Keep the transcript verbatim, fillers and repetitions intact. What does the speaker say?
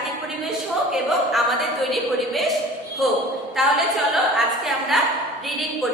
পরিবেশ হোক এবং আমাদের তৈরি পরিবেশ হোক। তাহলে চলো আজকে আমরা রিডিং পড়ি।